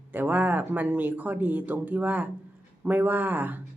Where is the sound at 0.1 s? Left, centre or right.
Right.